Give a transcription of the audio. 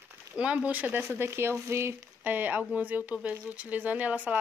Uma bucha dessa daqui eu vi algumas youtubers utilizando e elas falaram.